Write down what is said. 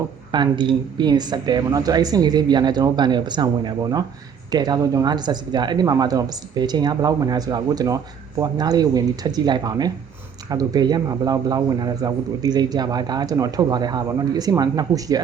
Pending ပြီးရင် settle ပေါ့နော်ကျွန်တော်အဲ့စင်လေးလေးပြရနေကျွန်တော်ဘဏ်တွေကိုပိုက်ဆံဝင်တယ်ပေါ့နော်ကဲဒါဆိုကျွန်တော်ကတစ်ဆက်ပြကြအဲ့ဒီမှာမှကျွန်တော်ဘယ်ချိန်ကဘယ်လောက်ဝင်လဲဆိုတာကိုကျွန်တော်ပေါ်မြားလေးကိုဝင်ပြီးထပ်ကြည့်လိုက်ပါမယ်အဲ့ဒါဘယ်ရက်မှာဘယ်လောက်ဘယ်လောက်ဝင်လာလဲဆိုတာကိုသူအသေးစိတ်ပြပါ။ဒါကကျွန်တော်ထုတ်သွားတဲ့ဟာပေါ့နော်ဒီအဆင့်မှာနှစ်ခုရှိရ။